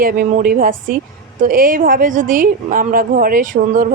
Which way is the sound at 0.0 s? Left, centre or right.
Right.